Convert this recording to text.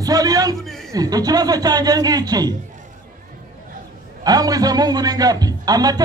Swali yangu ni hii. Ikibazo cyanjye ngiki. Amri za Mungu ni ngapi?